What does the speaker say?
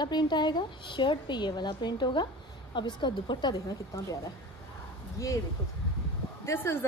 Print आएगा, shirt पे ये वाला प्रिंट होगा। अब इसका दुपट्टा देखना कितना प्यारा है, ये देखो, this is.